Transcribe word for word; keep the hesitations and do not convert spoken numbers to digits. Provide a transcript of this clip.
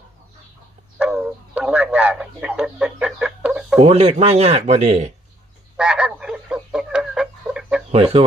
เออมันมายาก โอ้เลขมายากบ่นี่ ห่วยคือ